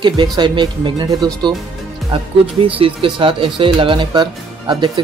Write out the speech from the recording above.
के back side में एक मैग्नेट है दोस्तों। आप कुछ भी चीज़ के साथ ऐसे लगाने पर आप देख सकते।